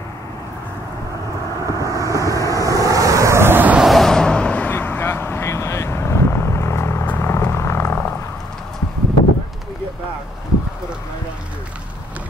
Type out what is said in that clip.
Take that, Pele. Right when we get back, put it right on you.